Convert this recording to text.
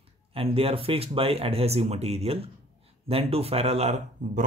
and they are fixed by adhesive material. Then two ferrule are brought.